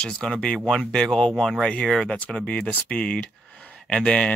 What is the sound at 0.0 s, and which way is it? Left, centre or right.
Speech, centre.